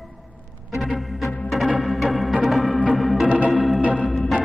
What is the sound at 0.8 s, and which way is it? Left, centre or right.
Music, centre.